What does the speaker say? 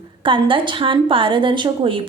कांदा छान पारदर्शक होई.